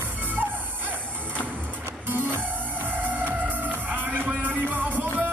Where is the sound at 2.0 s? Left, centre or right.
Right.